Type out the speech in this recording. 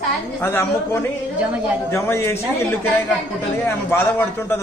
అది అమ్ముకొని జమ చేసి ఇల్లు కిరాయి కట్టుకుంటుంది. ఆమె బాధపడుతుంటది.